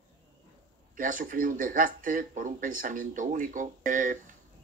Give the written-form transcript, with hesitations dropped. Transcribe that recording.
Que ha sufrido un desgaste por un pensamiento único.